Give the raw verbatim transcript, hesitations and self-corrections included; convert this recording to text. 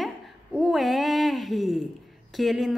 O R, que ele